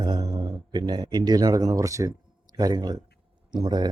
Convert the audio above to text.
പിന്നെ ഇന്ത്യയിൽ നടക്കുന്ന കുറച്ച് കാര്യങ്ങൾ, നമ്മുടെ.